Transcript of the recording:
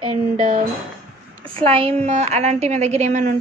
And slime అలాంటివి మీ దగ్గర ఏమైనా.